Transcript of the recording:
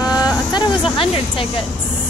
I thought it was 100 tickets.